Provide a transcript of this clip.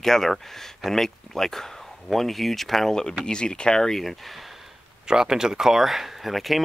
Together and make like one huge panel that would be easy to carry and drop into the car. And I came